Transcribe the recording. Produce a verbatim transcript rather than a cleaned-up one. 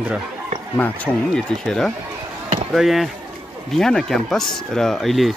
केन्द्रमा छौँ यतिखेर र यहाँ बिहान क्याम्पस र अहिले।